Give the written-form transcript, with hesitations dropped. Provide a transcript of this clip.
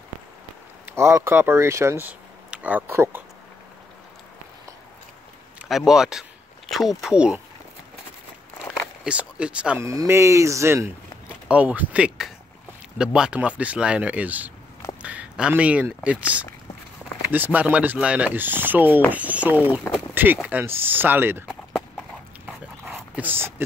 All corporations are crook. I bought two pool. It's amazing how thick the bottom of this liner is. I mean, this bottom of this liner is so thick and solid. It's